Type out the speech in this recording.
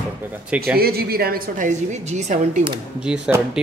रुपये का, ठीक है। 6 GB RAM, 128 GB, G71। G70।